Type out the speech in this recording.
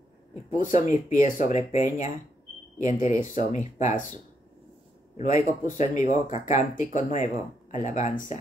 Y puso mis pies sobre peña y enderezó mis pasos. Luego puso en mi boca cántico nuevo, alabanza.